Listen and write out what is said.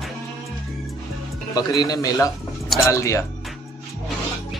बकरी ने मेला डाल दिया।